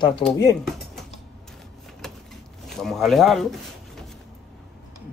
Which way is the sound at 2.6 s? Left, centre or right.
Centre.